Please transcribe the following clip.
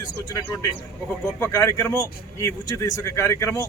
తీసుకొచ్చినటువంటి ఒక గొప్ప కార్యక్రమం ఈ ఉచిత ఇసుక కార్యక్రమం.